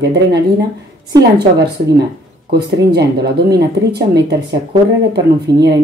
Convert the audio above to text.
Di adrenalina, si lanciò verso di me, costringendo la dominatrice a mettersi a correre per non finire in